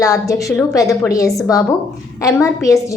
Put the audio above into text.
అధ్యక్షులు పెదపూడి యేసుబాబు, ఎంఆర్పిఎస్.